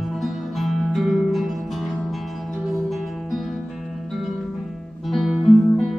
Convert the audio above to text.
(no speech)